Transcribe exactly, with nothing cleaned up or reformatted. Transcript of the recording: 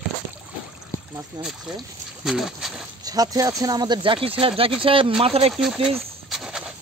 মাছ নেওয়া হচ্ছে। সাথে আছেন আমাদের জাকির সাহেব। জাকির সাহেব, মাথাটা একটু প্লিজ।